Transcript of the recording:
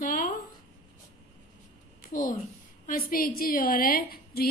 का 4। और इसमें एक चीज और है जो।